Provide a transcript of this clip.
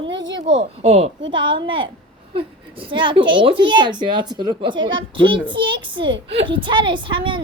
보내주고 그 다음에 제가 50살 KTX 대화처럼 하고. 제가 KTX 기차를 사면.